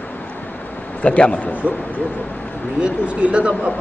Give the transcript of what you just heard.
इसका क्या मतलब? जो नहीं है तो उसकी इल्लत अब।